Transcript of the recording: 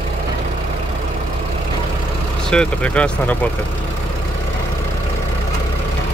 Все это прекрасно работает.